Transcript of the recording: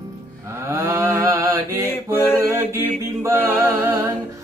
Adik pergi bimbang.